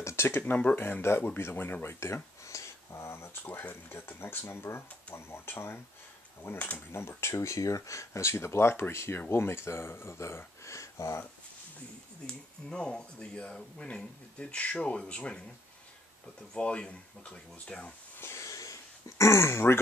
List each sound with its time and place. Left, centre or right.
0.0 s speech: left
0.4 s speech: left
0.8 s speech: left
12.3 s speech: centre
16.5 s speech: centre
18.2 s a sound: left